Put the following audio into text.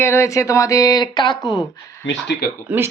রয়েছে তোমাদের কাকু, মিষ্টি কাকু। মিষ্টি।